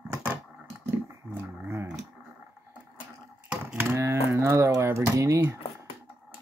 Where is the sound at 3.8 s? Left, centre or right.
Right.